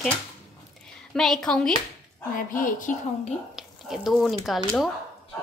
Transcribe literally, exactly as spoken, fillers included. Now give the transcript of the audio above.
ठीक है, मैं एक खाऊंगी। मैं भी एक ही खाऊंगी। ठीक है, दो निकाल लो।